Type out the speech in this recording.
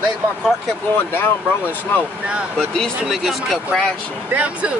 My car kept going down, bro, and slow. No. But these two niggas kept crashing. Them too.